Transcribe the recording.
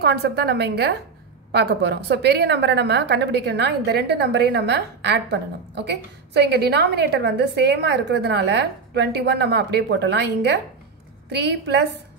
Concept தான் நம்ம இங்கே பார்க்க போகிறோம். ஸோ பெரிய நம்பரை நம்ம கண்டுபிடிக்கணும்னா இந்த ரெண்டு நம்பரையும் நம்ம ஆட் பண்ணணும். ஓகே, ஸோ இங்கே டினாமினேட்டர் வந்து சேமாக இருக்கிறதுனால 21 நம்ம அப்படியே போட்டலாம். இங்கே 3 +